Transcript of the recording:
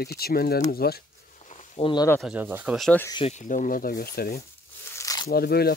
Çimenlerimiz var. Onları atacağız arkadaşlar. Şu şekilde onları da göstereyim. Bunları böyle.